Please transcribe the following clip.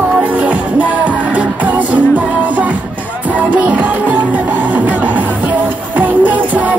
모르게 나 듣고 싶나 봐. Tell me I'm your baby. You make me.